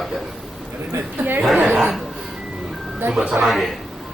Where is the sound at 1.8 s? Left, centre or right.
Centre.